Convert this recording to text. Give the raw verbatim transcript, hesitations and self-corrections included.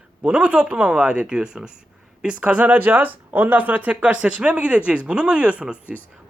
Bunu mu topluma vaat ediyorsunuz? Biz kazanacağız, ondan sonra tekrar seçime mi gideceğiz? Bunu mu diyorsunuz siz?